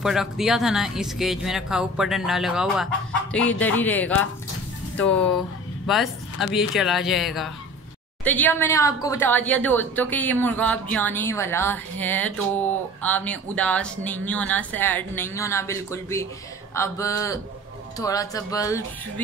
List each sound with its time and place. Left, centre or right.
0.0 s speech: centre